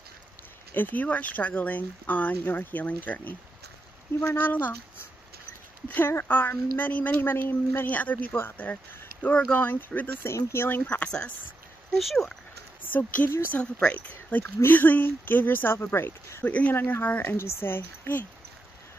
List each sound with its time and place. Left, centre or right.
0.7 s speech: left
4.4 s speech: left
5.9 s speech: left
7.2 s speech: left
10.2 s speech: left
10.8 s speech: left
12.0 s speech: centre
12.8 s speech: left
13.7 s speech: left
14.3 s speech: left
15.8 s speech: left
16.4 s speech: left
16.7 s speech: left